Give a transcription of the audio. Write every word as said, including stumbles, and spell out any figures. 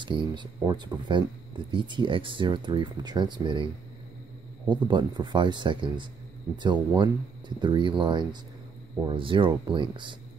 Games or to prevent the V T X zero three from transmitting, hold the button for five seconds until one to three lines or a zero blinks.